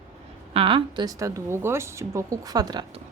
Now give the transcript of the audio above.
A to jest ta długość boku kwadratu.